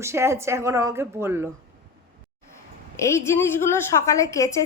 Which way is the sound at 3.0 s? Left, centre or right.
Centre.